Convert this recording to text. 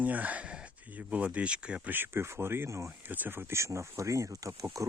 Була дичка, я прищепив флорину, і оце фактично на флорині тут по кругу.